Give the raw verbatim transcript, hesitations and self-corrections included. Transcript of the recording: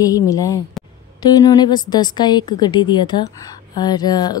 यही मिला है। तो इन्होंने बस दस का एक गड्डी दिया था और।